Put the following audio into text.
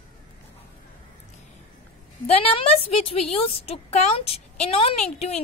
The numbers which we use to count a non-negative